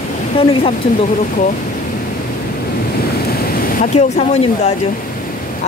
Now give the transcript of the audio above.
현욱이 삼촌도 그렇고 박혜옥 사모님도 아주.